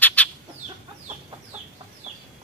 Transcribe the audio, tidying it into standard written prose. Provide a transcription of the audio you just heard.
(no speech)